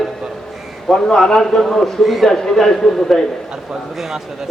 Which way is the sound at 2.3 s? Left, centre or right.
Centre.